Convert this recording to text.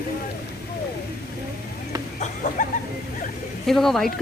हे बघा, व्हाईट.